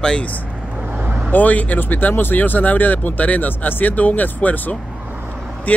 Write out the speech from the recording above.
País. Hoy el Hospital Monseñor Sanabria de Puntarenas, haciendo un esfuerzo, tiene